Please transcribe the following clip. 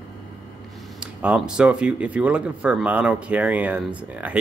So if you were looking for monokaryons, I